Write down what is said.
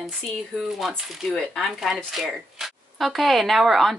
And see who wants to do it. I'm kind of scared. Okay, now we're on